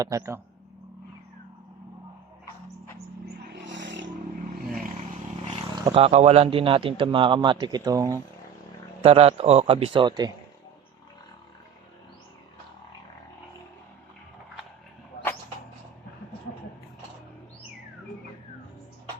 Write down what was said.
Na to. Ayan. Pakakawalan din natin ito mga kamatik, itong tarat o kabisote.